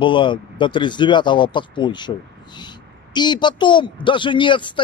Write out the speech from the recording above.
Была до 39-го под Польшей. И потом даже не отстояли.